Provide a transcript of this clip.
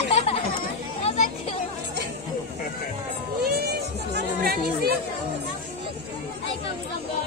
Berani sih.